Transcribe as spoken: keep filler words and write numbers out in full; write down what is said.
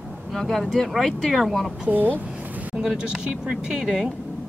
And I've got a dent right there I want to pull. I'm gonna just keep repeating.